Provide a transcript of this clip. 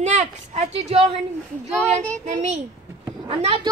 Next, after Johan, Julian, and me. I'm not.